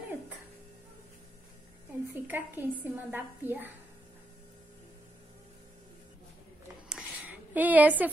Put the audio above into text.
Ele fica aqui em cima da pia. E esse